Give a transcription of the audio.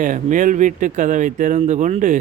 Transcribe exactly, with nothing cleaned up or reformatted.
மேல் வீட்டு கதவை திறந்து கொண்டு.